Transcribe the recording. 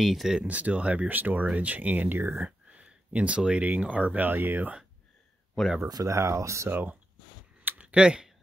It and still have your storage and your insulating R value, whatever, for the house. So, okay.